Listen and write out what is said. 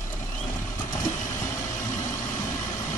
(no speech)